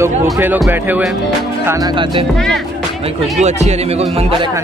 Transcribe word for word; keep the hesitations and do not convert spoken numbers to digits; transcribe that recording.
लोग भूखे लोग बैठे हुए हैं, खाना खाते। भाई खुशबू अच्छी आ रही है, मेरे को भी मन करे खाने।